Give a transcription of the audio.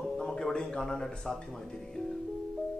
നമുക്ക് എവിടെയും കാണാനായിട്ട് സാധ്യമായി തീരുകയില്ല.